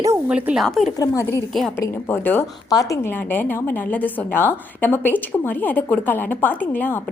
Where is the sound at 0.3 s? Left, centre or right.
Centre.